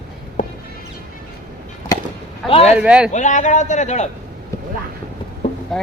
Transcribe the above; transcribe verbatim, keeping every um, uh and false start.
વેલ વેલ. બોલા, આગળ આવતો રે થોડોક.